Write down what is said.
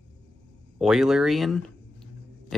Eulerian?